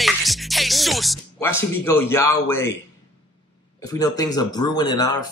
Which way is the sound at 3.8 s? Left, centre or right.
Centre.